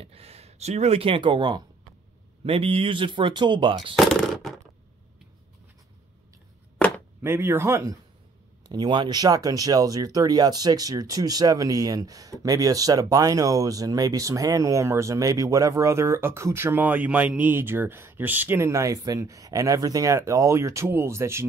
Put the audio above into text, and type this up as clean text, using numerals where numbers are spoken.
So you really can't go wrong. Maybe you use it for a toolbox. Maybe you're hunting and you want your shotgun shells, your 30-06, your 270, and maybe a set of binos, and maybe some hand warmers, and maybe whatever other accoutrement you might need, your skinning knife, and everything, all your tools that you